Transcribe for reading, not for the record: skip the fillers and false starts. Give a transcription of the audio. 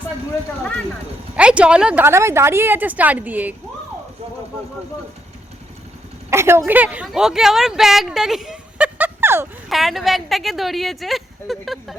এই চলো, দাদা ভাই দাঁড়িয়ে আছে স্টার্ট দিয়ে। ওকে ওকে আমার ব্যাগটাকে, হ্যান্ড ব্যাগটাকে ধরিয়েছে।